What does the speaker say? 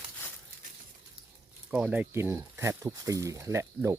ก็ได้กินแทบทุกปีและดก